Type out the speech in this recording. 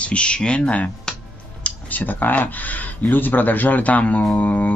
Священная, все такая. Люди продолжали там.